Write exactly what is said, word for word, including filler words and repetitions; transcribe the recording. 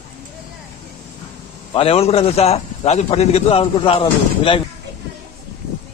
వాళ్ళు ఏమనుకుంటారు తెలుసా, రాజు పన్నెండు గంటలు అనుకుంటారు. వినాయకుడు.